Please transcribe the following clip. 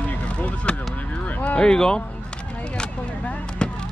You can pull the trigger whenever you're ready. There you go. Now you gotta pull it back.